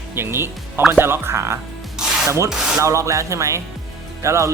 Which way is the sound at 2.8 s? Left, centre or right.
Right.